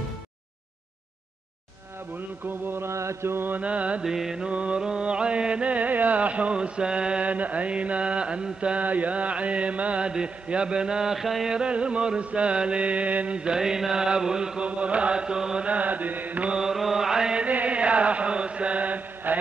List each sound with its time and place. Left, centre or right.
2.1 s a sound: right
2.9 s mantra: right
3.4 s mantra: right
4.0 s mantra: centre
4.5 s music: right
8.5 s mantra: right; by 11.4 s centre
11.4 s mantra: centre
13.4 s mantra: centre
14.7 s mantra: right
15.6 s mantra: right
16.5 s mantra: centre
17.5 s chant: right